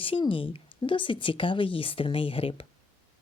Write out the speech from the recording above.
Осінній досить цікавий їстивний гриб.